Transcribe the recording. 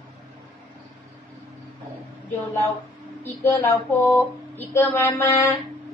有一个老婆，一个妈妈。